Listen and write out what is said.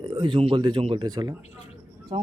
ওই জঙ্গল দিয়ে, জঙ্গল দিয়ে চলো।